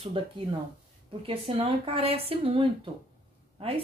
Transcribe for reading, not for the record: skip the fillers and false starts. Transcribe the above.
daqui não, porque senão encarece muito. Aí